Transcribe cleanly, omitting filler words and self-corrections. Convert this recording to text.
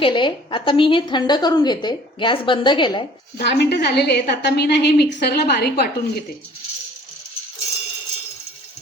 केले. आता मी हे थंड करून घेते. गॅस बंद केलाय. 10 मिनिटं झालेली आहेत. आता मी ना हे मिक्सरला बारीक वाटून घेते.